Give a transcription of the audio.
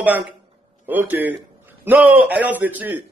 Bank. Okay. No, I just dey chill.